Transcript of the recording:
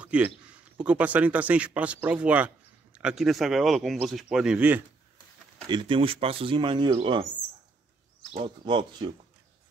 Quê? Porque o passarinho está sem espaço para voar. Aqui nessa gaiola, como vocês podem ver, ele tem um espaçozinho maneiro, ó. Volta, volta, Chico.